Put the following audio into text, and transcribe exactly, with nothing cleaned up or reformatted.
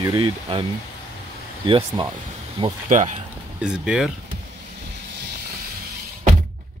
يريد أن يصنع مفتاح spare.